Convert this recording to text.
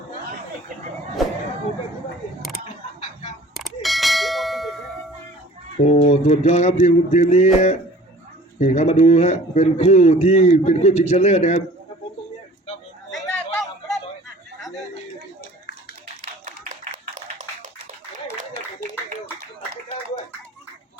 โอ้สุดยอดครับทีมนี้ นี่ครับมาดูฮะเป็นคู่ที่เป็นคู่ชิงชนะเลิศนะครับ